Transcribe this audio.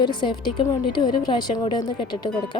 ഒരു സേഫ്റ്റിക്ക് വേണ്ടിയിട്ട് ഒരു പ്രാവശ്യം കൂടി ഒന്ന് കെട്ടിട്ട് കൊടുക്കാം.